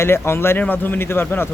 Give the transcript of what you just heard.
চাইলে অনলাইনের মাধ্যমে নিতে পারবেন অথবা।